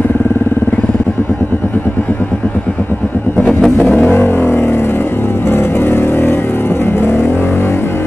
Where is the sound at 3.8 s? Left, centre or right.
Left.